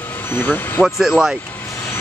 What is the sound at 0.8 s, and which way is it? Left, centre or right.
Speech, centre.